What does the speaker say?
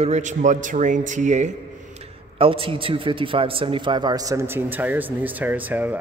Goodrich Mud Terrain TA LT255 75R17 tires, and these tires have